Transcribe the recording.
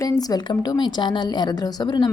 Friends, welcome to my channel. ಯಾರಾದರೂ ಹೊಸಬರು ನಮ್ಮ